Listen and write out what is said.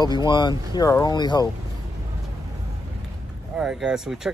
Obi-Wan, you're our only hope. All right, guys, so we checked.